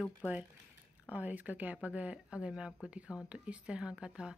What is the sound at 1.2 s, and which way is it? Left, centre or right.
A woman's voice, right.